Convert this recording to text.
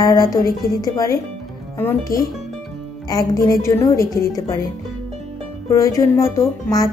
সারা রাতও রেখে দিতে পারেন, এমনকি একদিনের জন্যও রেখে দিতে পারেন। প্রয়োজন মতো মাছ।